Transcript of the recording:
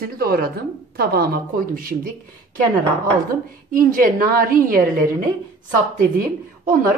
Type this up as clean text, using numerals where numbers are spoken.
Doğradım. Tabağıma koydum şimdi. Kenara aldım. İnce narin yerlerini sap dediğim onları.